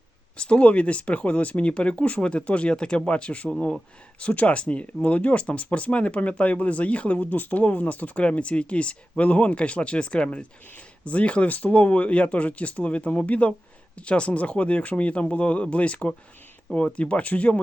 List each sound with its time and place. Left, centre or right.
0.3 s speech: left